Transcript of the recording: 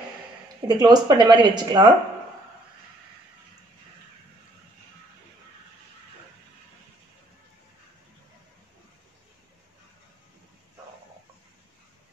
இது க்ளோஸ் பண்ண மாதிரி வச்சுக்கலாம்.